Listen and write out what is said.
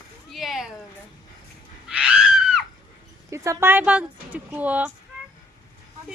तिचा पाय बघ चिकू.